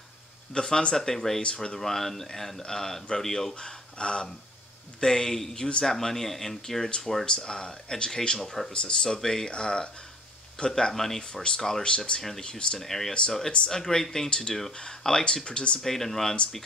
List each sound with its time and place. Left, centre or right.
0.5 s speech: centre
7.2 s speech: centre
15.8 s speech: centre